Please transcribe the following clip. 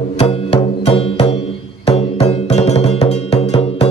(no speech)